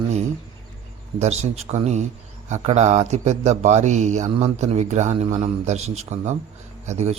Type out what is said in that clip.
దర్శించుకొని అక్కడ అతిపెద్ద భారీ హనుమంతుని విగ్రహాన్ని మనం దర్శించుకుందాం. అదిగో.